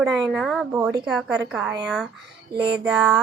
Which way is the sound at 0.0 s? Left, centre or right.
Centre.